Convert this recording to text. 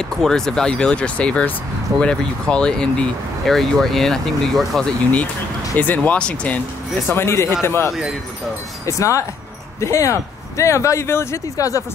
Headquarters of Value Village or Savers or whatever you call it in the area you are in. I think New York calls it Unique, is in Washington. And so I need to hit them up. With those. It's not? Damn, Value Village, hit these guys up for